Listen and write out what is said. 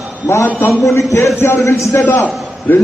మా తమ్ముడిని కేసీఆర్ పిలిచిందట.